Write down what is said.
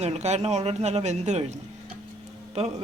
കാരണം ഓൾറെഡി നല്ല വെന്ത് കഴിഞ്ഞു. അപ്പോൾ.